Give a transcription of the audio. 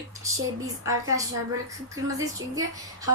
Şey, biz arkadaşlar böyle kıpkırmızıyız çünkü.